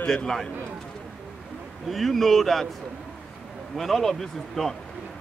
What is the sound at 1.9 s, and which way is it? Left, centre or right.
Speech, centre.